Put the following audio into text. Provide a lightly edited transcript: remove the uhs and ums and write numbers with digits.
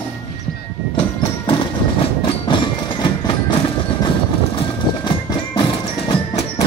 (no speech)